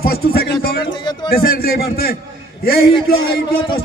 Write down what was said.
First, second, third decide చేయబడతాయి. ఏ heat లో ఆ హీట్ లో ఫస్ట్.